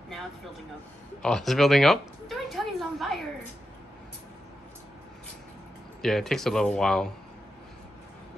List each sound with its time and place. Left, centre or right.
1.2 s speech: centre
6.0 s speech: centre